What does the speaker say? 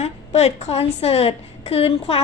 เปิดคอนเสิร์ต คืนความ